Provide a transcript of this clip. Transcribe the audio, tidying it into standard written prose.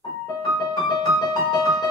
(no speech)